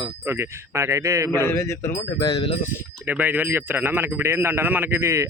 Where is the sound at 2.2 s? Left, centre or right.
Left.